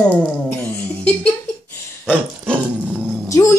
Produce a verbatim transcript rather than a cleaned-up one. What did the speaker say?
You.